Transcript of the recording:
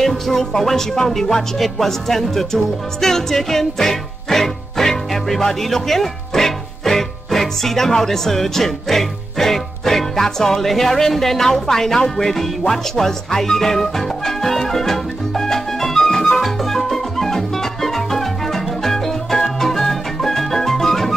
True, for when she found the watch, it was 10 to 2. Still ticking, tick, tick, tick. Everybody looking, tick, tick, tick. See them how they're searching, tick, tick, tick. That's all they're hearing. They now find out where the watch was hiding.